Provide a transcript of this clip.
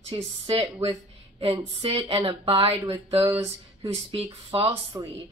to sit and abide with those who speak falsely.